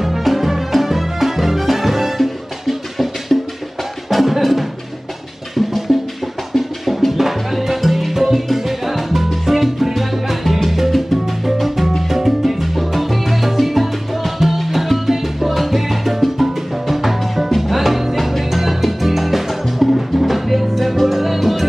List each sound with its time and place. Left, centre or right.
0.0 s music: centre
5.9 s music: centre
7.1 s music: centre
8.5 s salsa music: centre
11.5 s music: centre
12.1 s salsa music: centre
14.6 s music: centre